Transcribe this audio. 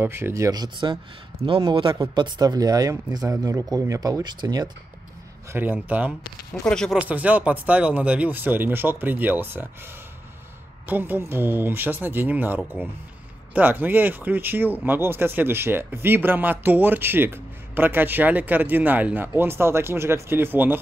Вообще держится. Но мы вот так вот подставляем. Не знаю, одной рукой у меня получится, нет? Хрен там. Ну, короче, просто взял, подставил, надавил, все, ремешок приделался. Пум-пум-пум. Сейчас наденем на руку. Так, ну я их включил. Могу вам сказать следующее. Вибромоторчик прокачали кардинально. Он стал таким же, как в телефонах.